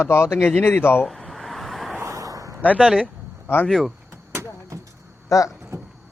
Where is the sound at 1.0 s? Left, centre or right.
Centre.